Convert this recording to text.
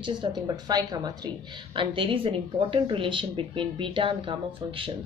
Which is nothing but 5 comma 3, and there is an important relation between beta and gamma functions.